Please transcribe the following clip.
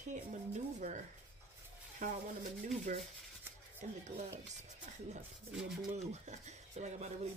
Can't maneuver how I want to maneuver in the gloves. I love the blue. I feel like I'm about to really